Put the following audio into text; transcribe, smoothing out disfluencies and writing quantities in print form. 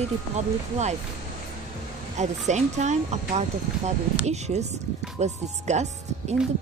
Public life. At the same time, a part of public issues was discussed in the